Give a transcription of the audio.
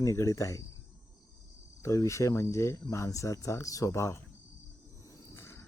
निगडीत आहे. तो विषय म्हणजे माणसाचा स्वभाव.